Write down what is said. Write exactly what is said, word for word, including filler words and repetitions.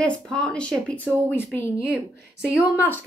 This partnership, it's always been you. So your masculine